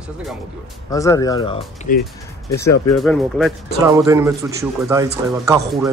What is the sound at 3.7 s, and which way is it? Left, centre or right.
Speech, centre.